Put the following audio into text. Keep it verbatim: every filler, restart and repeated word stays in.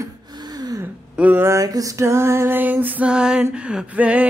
Like a styling sign.